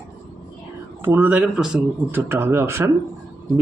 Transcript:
15 দাগের প্রশ্নের উত্তরটা হবে অপশান।